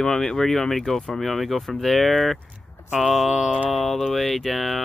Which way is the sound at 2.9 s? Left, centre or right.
Centre.